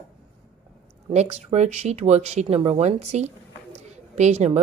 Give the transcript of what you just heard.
Next worksheet, worksheet number 1C, page number